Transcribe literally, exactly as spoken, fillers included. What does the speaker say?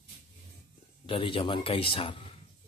Dari zaman Kaisar.